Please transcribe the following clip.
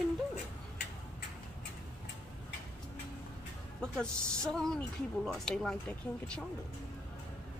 Do it. Because so many people lost their life that can't control it.